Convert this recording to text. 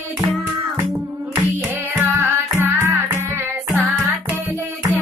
जाऊंगी, राजा ने साथ ले।